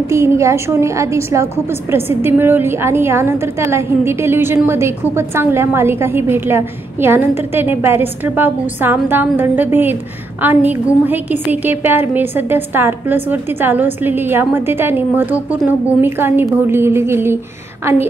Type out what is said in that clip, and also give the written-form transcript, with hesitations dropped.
3 या शोने आदिशला खूपच प्रसिद्धी मिळवली आणि यानंतर त्याला हिंदी टेलिव्हिजनमध्ये खूपच चांगल्या मालिकाही भेटल्या. यानंतर त्याने बॅरिस्टर बाबू, साम दाम दंडभेद आणि गुम है किसी के प्यार में सध्या स्टार प्लसवरती चालू असलेली यामध्ये त्याने महत्त्वपूर्ण भूमिका निभावली गेली आणि.